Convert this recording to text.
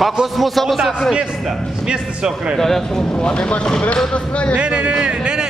Kako smo samo se Onda s mjesta se okrene. Da, ja sam A nemaš ti vremena da sranješ. Ne.